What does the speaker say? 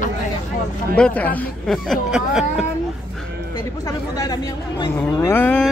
בטח. Depois sabe mudar a minha. Alright.